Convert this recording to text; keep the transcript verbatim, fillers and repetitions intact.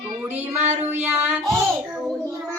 उडी मारूया. एक. उडी.